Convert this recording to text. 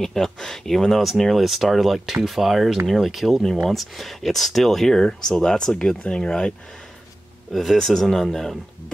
You know, even though it's nearly started like two fires and nearly killed me once, it's still here, so that's a good thing, right? This is an unknown.